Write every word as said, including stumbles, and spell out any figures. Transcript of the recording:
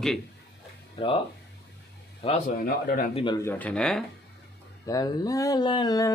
Okay အဲ့တော့ဒါဆိုရင်တော့အတော်တန်သိမယ်လို့ကျွန်တော်ထင်တယ်လာလာလာလာ။